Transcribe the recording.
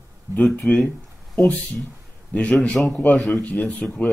De tuer aussi des jeunes gens courageux qui viennent secourir.